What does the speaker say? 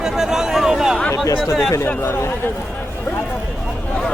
এই পেঁয়াজটা দেখে নিই আমরা আগে।